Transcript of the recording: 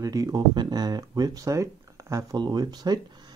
Already open a website, Apple website.